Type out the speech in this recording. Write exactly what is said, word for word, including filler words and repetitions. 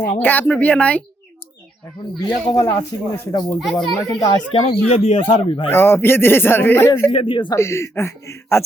কে আপনার বিয়ে নাই? এখন বিয়ে কপালে আছে কিনা সেটা বলতে পারবো না, কিন্তু আজকে আমাকে বিয়ে দিয়ে ছাড়বি ভাই। ও, বিয়ে দিয়ে ছাড়বি। বিয়ে দিয়ে ছাড়বি। আচ্ছা।